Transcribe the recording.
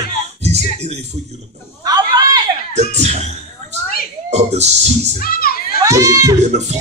He said, it ain't for you to know the times of the season that he put in the